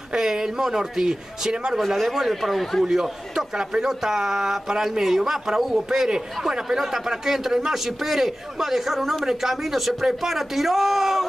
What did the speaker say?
El Mono Ortiz. Sin embargo, la devuelve para Don Julio. Toca la pelota para el medio. Va para Hugo Pérez. Buena pelota para que entre el Maxi Pérez. Va a dejar un hombre en camino. Se prepara. Tiró.